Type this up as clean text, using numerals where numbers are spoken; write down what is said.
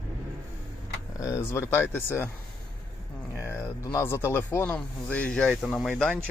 Звертайтеся до нас за телефоном, заїжджайте на майданчик.